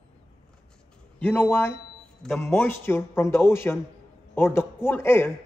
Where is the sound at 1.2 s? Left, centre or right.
Centre.